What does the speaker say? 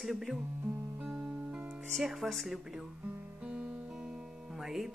Люблю, всех вас люблю, мои.